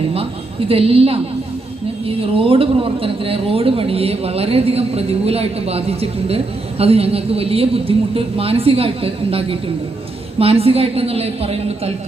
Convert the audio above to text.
ഇതെല്ലാം ഈ road പ്രവർത്തനത്തിനെ, road പണിയെ വളരെയധികം പ്രതികൂലമായിട്ട് ബാധിച്ചിട്ടുണ്ട്. അത് ഞങ്ങൾക്ക് വലിയ ബുദ്ധിമുട്ട് മാനസികമായിട്ട് ഉണ്ടാക്കിയിട്ടുണ്ട്. മാനസികമായിട്ടെന്നുള്ള പറയുമ്പോൾ.